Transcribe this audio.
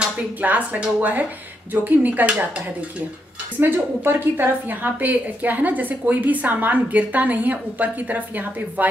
यहाँ पे ग्लास लगा हुआ है जो कि निकल जाता है। देखिए इसमें जो ऊपर की तरफ यहाँ पे क्या है ना, जैसे कोई भी सामान गिरता नहीं है, ऊपर की तरफ यहाँ पे